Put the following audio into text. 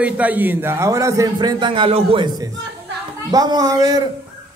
Y Tayinda, ahora se enfrentan a los jueces. Vamos a ver.